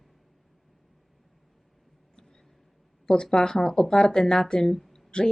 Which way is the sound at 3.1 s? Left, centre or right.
Centre.